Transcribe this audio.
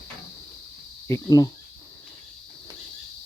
Ikno.